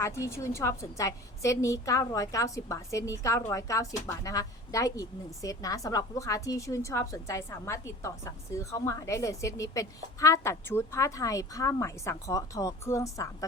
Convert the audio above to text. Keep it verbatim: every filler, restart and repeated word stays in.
ที่ชื่นชอบสนใจเซตนี้ เก้าร้อยเก้าสิบ บาท เซตนี้ เก้าร้อยเก้าสิบ บาทนะคะ ได้อีก หนึ่ง เซตนะสำหรับลูกค้าที่ชื่นชอบสนใจสามารถติดต่อสั่งซื้อเข้ามาได้เลยเซตนี้เป็นผ้าตัดชุดผ้าไทย ผ้าไหมสังเคราะห์ทอเครื่องสามตะ